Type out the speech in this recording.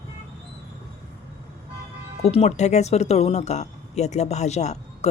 खूप मोठ्या गॅसवर तळू नका, यातल्या भाज्या.